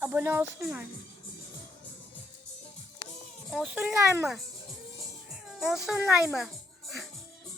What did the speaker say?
Abone olsunlar mı? Olsunlar mı? Olsunlar mı?